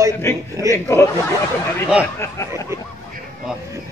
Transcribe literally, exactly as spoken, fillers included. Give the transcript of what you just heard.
Bengkok. Ah. Ah.